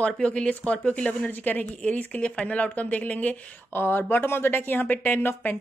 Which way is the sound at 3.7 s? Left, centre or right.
Left.